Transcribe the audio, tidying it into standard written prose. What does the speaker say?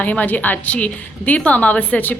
आहे माझी आजची दीप अमावस्याची.